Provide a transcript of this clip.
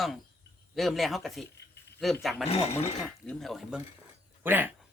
เริ่มแรกเฮากะสิ เริ่มจากมันม่วงมึงดูค่ะ ลืมให้ออกให้เบิ่ง พู้นน่ะ